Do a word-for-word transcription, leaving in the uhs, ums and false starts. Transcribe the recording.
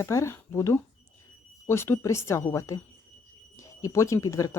Тепер буду ось тут пристягувати і потім підвертати.